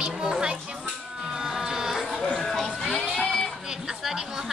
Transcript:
も入ってます。で、あさりも。